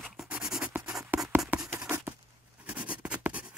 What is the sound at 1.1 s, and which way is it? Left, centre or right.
Writing, right.